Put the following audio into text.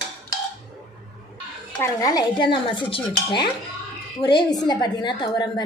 பாருங்கள், லைட்டாக நான் மசிச்சு விட்டுட்டேன். ஒரே விசில பார்த்தீங்கன்னா துவரம்.